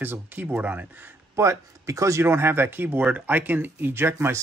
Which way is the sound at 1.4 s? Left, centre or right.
Right.